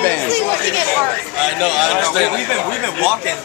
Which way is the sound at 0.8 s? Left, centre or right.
Left.